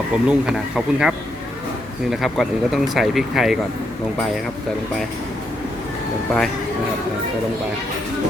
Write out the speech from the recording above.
บำรุงขนาดขอบคุณครับ นี่นะครับ ก่อนอื่นก็ต้องใส่พริกไทยก่อนลงไปครับ ใส่ลงไป ลงไปนะครับใส่ลงไป